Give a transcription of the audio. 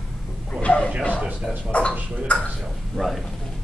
Quality justice, that's what I persuaded myself. Right.